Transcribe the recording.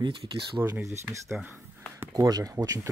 Видите, какие сложные здесь места. Кожа очень.